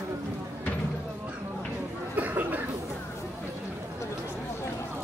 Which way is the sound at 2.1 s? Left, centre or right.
Right.